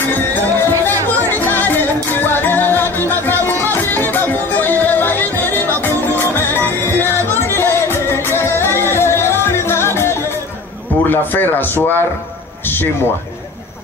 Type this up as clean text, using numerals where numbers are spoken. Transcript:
Pour la faire asseoir chez moi.